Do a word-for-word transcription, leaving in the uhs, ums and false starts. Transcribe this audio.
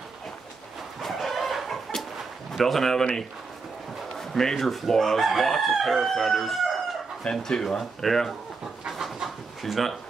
Doesn't have any major flaws, lots of hair feathers. Hen two, huh? Yeah. She's not.